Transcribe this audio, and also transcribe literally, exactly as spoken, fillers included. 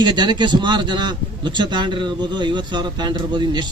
ಈಗ ಜನಕ್ಕೆ ಸುಮಾರು ಜನ ಲಕ್ಷ ತಗೊಂಡಿರ್ಬೋದು, ಐವತ್ತು ಸಾವಿರ ತಗೊಂಡಿರ್ಬೋದು, ಇನ್ನು ಎಷ್ಟು.